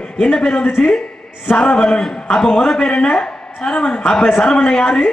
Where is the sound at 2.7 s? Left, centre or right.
Left.